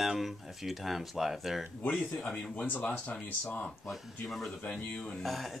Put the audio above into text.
Them a few times live. They're What do you think? I mean, when's the last time you saw them? Like, do you remember the venue and?